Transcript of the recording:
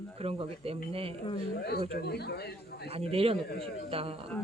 그런 거기 때문에 이걸 좀 많이 내려놓고 싶다.